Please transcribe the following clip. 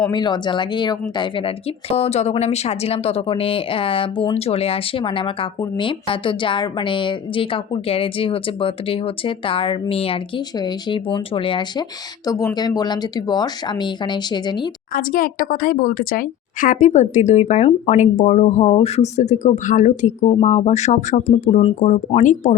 কমই লজ্জা লাগে, এরকম টাইপের আর কি। তো যতক্ষণ আমি সাজিলাম ততক্ষণে বোন চলে আসে, মানে আমার কাকুর মেয়ে। তো যার মানে যেই কাকুর গ্যারেজে হচ্ছে বার্থডে হচ্ছে তার মেয়ে আর কি, সেই বোন চলে আসে। তো বোনকে আমি বললাম যে তুই বস, আমি এখানে সেজে নিই। আজকে একটা কথাই বলতে চাই, হ্যাপি বার্থডে দ্বৈপায়ন, অনেক বড় হও, সুস্থ থেকো, ভালো থেকো, মা বাবার সব স্বপ্ন পূরণ করো, অনেক।